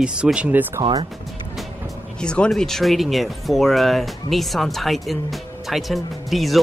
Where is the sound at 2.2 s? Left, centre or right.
Centre.